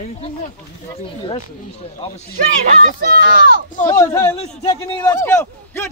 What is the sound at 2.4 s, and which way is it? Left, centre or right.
Speech, right.